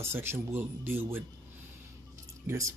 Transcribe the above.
Section will deal with your